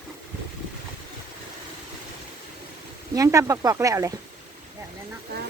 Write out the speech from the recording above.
ยังตำปอกๆแล้วเลย แล้วเนาะ